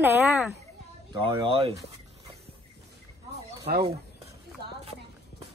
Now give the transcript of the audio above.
Nè. Trời ơi. Sao?